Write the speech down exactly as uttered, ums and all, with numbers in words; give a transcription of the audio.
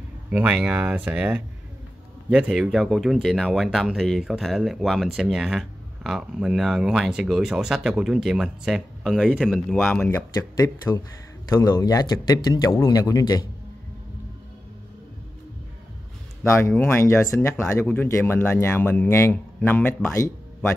Nguyễn Hoàng sẽ giới thiệu cho cô chú anh chị nào quan tâm thì có thể qua mình xem nhà ha. Đó, mình Nguyễn Hoàng sẽ gửi sổ sách cho cô chú anh chị mình xem, ưng ý thì mình qua mình gặp trực tiếp thương thương lượng giá trực tiếp chính chủ luôn nha cô chú anh chị. Rồi Nguyễn Hoàng giờ xin nhắc lại cho cô chú anh chị mình là nhà mình ngang năm mét bảy.